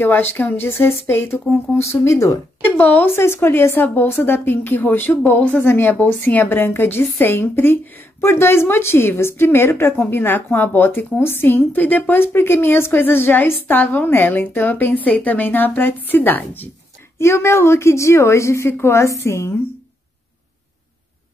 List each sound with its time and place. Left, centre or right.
0.0 s a woman's voice: left
1.8 s a woman's voice: left
2.8 s a woman's voice: left
3.2 s a woman's voice: left
5.6 s a woman's voice: left
8.2 s a woman's voice: left
15.0 s a woman's voice: left
17.2 s a woman's voice: left
18.7 s a woman's voice: left